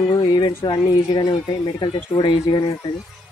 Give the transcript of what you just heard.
Events అన్నీ ఈజీగానే ఉంటాయి. మెడికల్ టెస్ట్ కూడా ఈజీగానే ఉంటుంది.